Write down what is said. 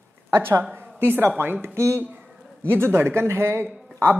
अच्छा, तीसरा पॉइंट कि ये जो धड़कन है, आप